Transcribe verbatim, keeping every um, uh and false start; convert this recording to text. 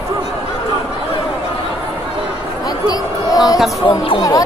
I think uh, it's from Congo.